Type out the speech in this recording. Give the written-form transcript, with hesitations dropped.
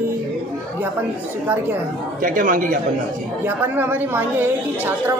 ज्ञापन स्वीकार किया है। क्या क्या मांगे ज्ञापन में आपकी? ज्ञापन में हमारी मांगे है कि छात्रावास।